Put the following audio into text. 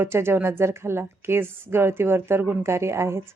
रोजच्या जेवणात जर खाल्ला, केस गळतीवर तर गुणकारी आहेच.